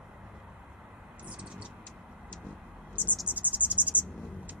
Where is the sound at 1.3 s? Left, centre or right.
Right.